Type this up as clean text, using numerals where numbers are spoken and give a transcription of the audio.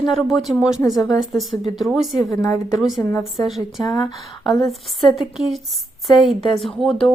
На роботі можна завести собі друзів, і навіть друзів на все життя, але все-таки це йде згодом.